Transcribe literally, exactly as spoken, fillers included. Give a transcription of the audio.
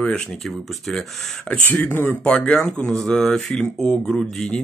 ТВшники выпустили очередную поганку на фильм о Грудинине.